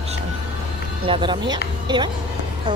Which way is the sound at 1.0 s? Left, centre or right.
Centre.